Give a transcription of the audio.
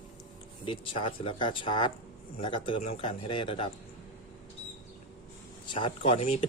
Discharge เสร็จแล้วก็ชาร์จ แล้วก็เติมน้ำกลั่นให้ได้ระดับ ชาร์จก่อนให้มี